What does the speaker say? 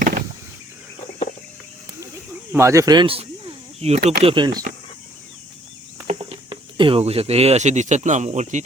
माझे friends, यूट्यूबचे friends, हे बघू शकता, हे असे दिसतात ना वरती.